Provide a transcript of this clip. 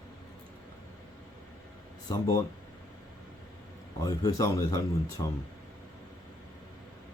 3번. 아이, 회사원의 삶은 참.